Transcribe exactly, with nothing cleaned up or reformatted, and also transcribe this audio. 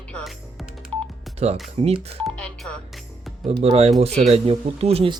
Так, Mid. Вибираємо середню потужність.